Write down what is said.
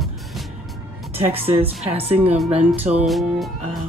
Texas, passing a rental.